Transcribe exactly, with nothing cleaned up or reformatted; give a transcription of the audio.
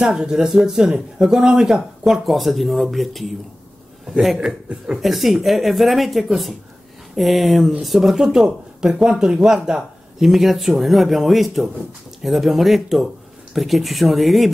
Della situazione economica qualcosa di non obiettivo. Ecco, eh sì, è, è veramente così. Eh, soprattutto per quanto riguarda l'immigrazione, noi abbiamo visto e l'abbiamo detto perché ci sono dei libri.